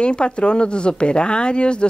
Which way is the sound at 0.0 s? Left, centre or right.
Left.